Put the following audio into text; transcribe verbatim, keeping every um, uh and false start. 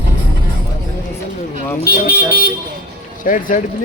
Side side.